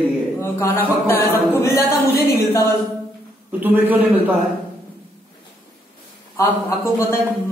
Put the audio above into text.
खाना पकता है, सबको मिल जाता, मुझे नहीं मिलता बस। तो तुम्हें क्यों नहीं मिलता है? आपको पता है।